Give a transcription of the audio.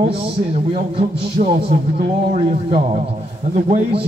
All sin and we all come short of the glory of God, and the wages